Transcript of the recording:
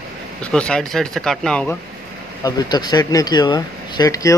इसको side side से काटना होगा, अभी तक सेट नहीं किए हुए हैं, सेट किए।